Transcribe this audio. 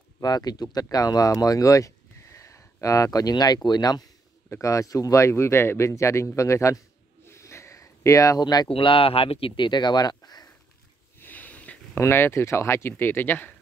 Và kính chúc tất cả mọi người có những ngày cuối năm được sum vầy vui vẻ bên gia đình và người thân. Thì hôm nay cũng là 29 Tết đấy các bạn ạ. Hôm nay là thứ sáu 29 Tết đấy nhá.